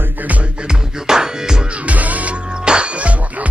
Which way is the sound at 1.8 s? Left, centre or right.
Right.